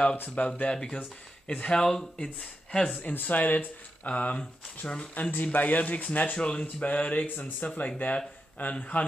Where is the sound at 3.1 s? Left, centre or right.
Left.